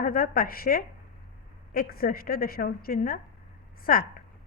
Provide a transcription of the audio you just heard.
1561.7.